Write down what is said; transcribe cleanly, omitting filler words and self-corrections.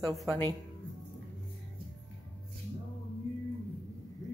So funny.